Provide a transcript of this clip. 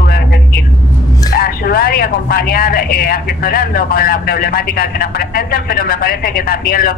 Es decir, ayudar y acompañar asesorando con la problemática que nos presenten, pero me parece que también lo